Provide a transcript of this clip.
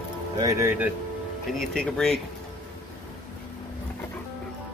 All right. Can you take a break?